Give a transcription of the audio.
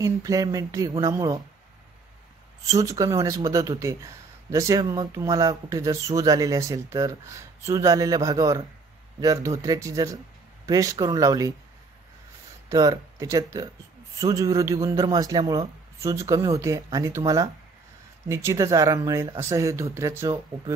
Inflammatory गुणामुळं सूज कमी होण्यास मदत होते. जसे मग तुम्हाला कुठे जर सूज आलेली असेल तर सूज आलेल्या भागावर जर धोत्र्याची जर पेस्ट करून लावली तर त्याच्यात सूजविरोधी गुणधर्म असल्यामुळं सूज कमी होते आणि तुम्हाला निश्चितच आराम मिळेल. असं हे धोत्र्याचं उपयोग.